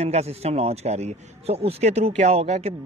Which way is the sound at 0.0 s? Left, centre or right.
Right.